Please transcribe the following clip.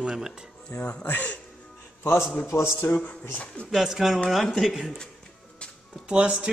Limit. Yeah, possibly +2. That's kind of what I'm thinking. The +2.